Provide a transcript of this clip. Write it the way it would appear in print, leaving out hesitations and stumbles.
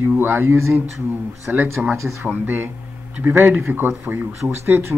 You are using to select your matches from there to be very difficult for you. So stay tuned.